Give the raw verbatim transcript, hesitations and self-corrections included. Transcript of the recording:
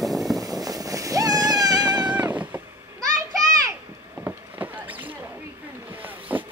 Yeah! My turn! Uh, you had three turns in a row.